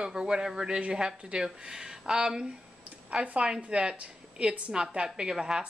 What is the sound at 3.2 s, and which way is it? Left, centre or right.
A woman's voice, right.